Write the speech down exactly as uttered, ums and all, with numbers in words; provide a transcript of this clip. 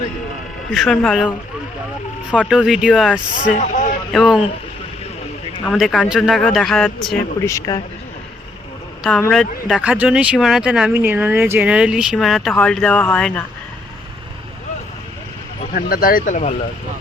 ভীষণ ভালো photo video আসছে এবং আমাদের কাঞ্চনদাকেও দেখা যাচ্ছে পরিষ্কার। তা আমরা দেখার জন্যই সীমানাতে নামি, নাহলে জেনারেলি সীমানাতে হল্ট দেওয়া হয় না। ওখানটা দাঁড়িয়ে তাহলে ভালো হবে।